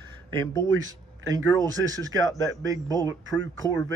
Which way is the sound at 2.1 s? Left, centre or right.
Right.